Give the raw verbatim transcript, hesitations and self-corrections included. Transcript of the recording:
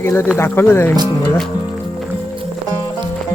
केलं ते दाखवलं नाही मी तुम्हाला.